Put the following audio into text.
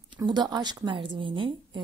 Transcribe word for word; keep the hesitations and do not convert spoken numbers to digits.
Bu da aşk merdiveni.